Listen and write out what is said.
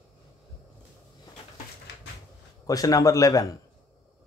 Question number 11.